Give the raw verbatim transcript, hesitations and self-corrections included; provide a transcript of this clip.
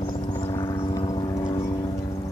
(no speech)